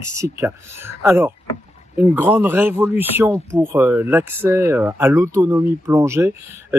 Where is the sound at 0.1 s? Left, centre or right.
Centre.